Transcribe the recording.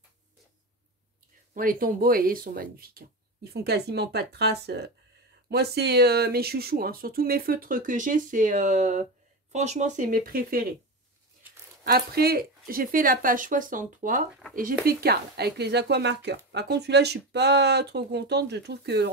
Moi, les Tombow, ils sont magnifiques. Hein. Ils font quasiment pas de traces. Moi, c'est mes chouchous. Hein. Surtout mes feutres que j'ai, c'est franchement, c'est mes préférés. Après, j'ai fait la page 63 et j'ai fait Karl avec les aquamarqueurs. Par contre, celui-là, je suis pas trop contente. Je trouve que le